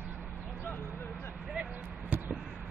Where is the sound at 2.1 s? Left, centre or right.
Right.